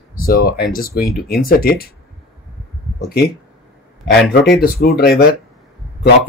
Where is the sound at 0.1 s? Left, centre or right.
Left.